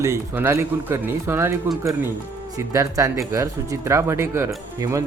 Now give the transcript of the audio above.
Sonali Kulkarni, Sonali Kulkarni, Siddharth Chandekar, Suchitra Bhadekar, Hemant.